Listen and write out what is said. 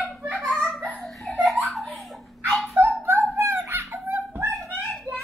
I pulled both out with one hand.